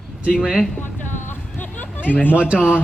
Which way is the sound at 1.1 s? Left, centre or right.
Left.